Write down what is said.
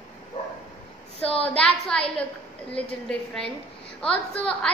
So that's why I look a little different. Also, I